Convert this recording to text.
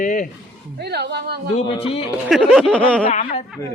เฮ้ยเหรอวางวาง ดูไปชี้ 3